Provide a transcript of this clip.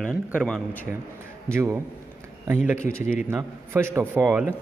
વર્ણન કરવાનું છે. જુઓ, અહીં લખ્યું છે જે રીતના, first of all.